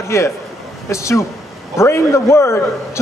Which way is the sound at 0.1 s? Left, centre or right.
Left.